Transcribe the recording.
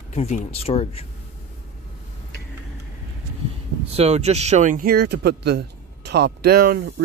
Convenient storage. So just showing here to put the top down.